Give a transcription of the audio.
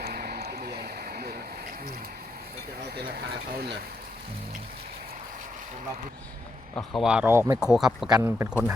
ก็ไม่ยอมถามเลยนะ เขาจะเอาแต่ราคาเขาน่ะ เขาว่ารอแมคโครครับประกันเป็นคน